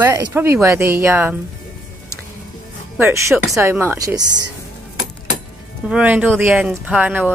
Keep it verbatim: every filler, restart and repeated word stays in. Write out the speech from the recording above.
It's probably where the um, where it shook so much, it's ruined all the ends panel.